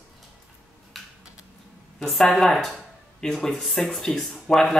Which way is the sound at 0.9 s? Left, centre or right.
Centre.